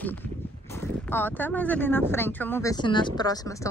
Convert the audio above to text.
Ó, até mais ali na frente. Vamos ver se nas próximas estão.